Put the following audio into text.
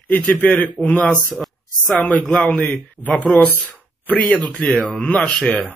И теперь у нас самый главный вопрос. Приедут ли наши